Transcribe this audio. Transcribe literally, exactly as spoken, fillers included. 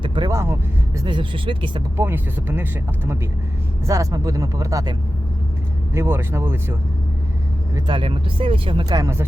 Перевагу, знизивши швидкість або повністю зупинивши автомобіль. Зараз ми будемо повертати ліворуч на вулицю Віталія Матусевича, вмикаємо.